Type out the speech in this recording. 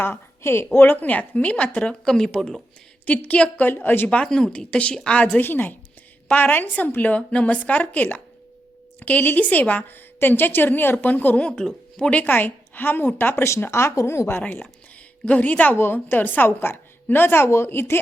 हे ओळखण्यात मी मात्र कमी पडलो. तितकी अक्कल अजिबात नव्हती, तशी आजही नाही. पारायण संपलं, नमस्कार केला, केलेली सेवा त्यांच्या चरणी अर्पण करून उठलो. पुढे काय हा मोठा प्रश्न आ करून उभा राहिला. घरी जावं तर सावकार, न जावं इथे.